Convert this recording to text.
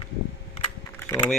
So may